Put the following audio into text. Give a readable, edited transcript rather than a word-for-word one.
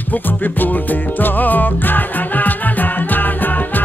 Book people they talk.